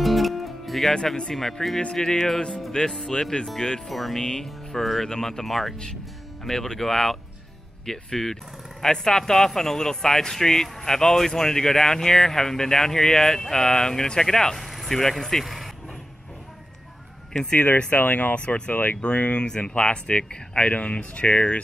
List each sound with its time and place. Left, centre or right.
0.0 s music: centre
1.3 s speech: centre
3.8 s speech: centre
4.2 s speech: centre
14.6 s speech: centre
17.9 s speech: left
18.3 s speech: left
19.1 s speech: left